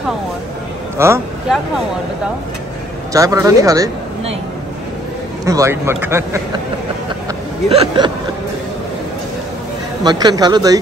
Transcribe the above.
खाऊं और? हाँ? क्या खाऊं और बताओ? चाय पराठा नहीं खा रहे? नहीं। वाइट मक्खन। मक्खन खा लो, दही।